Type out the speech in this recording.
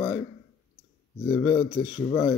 זה ווערט תשובה.